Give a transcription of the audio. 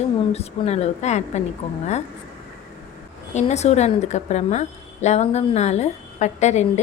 3 spoon அளவுக்கு add பண்ணிக்கோங்க. எண்ணெய் சூடானதுக்கப்புறமா லவங்கம் 4, பட்டை 2.